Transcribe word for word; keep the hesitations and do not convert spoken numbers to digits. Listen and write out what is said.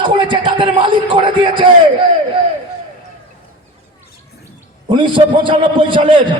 করেছে, তাদের মালিক করে দিয়েছে। উনিশশো পঁচানব্বই সালের।